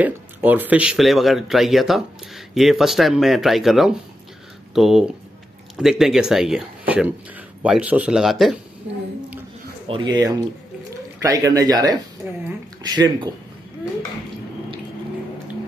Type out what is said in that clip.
और फिश फिले वगैरह ट्राई किया था, ये फर्स्ट टाइम मैं ट्राई कर रहा हूँ, तो देखते हैं कैसा है ये shrimp. White sauce लगाते हैं और ये हम ट्राई करने जा रहे हैं श्रिम्प को।